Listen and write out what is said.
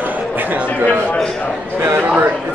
And man, I remember.